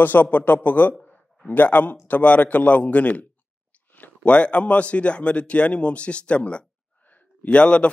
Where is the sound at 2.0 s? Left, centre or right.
Left.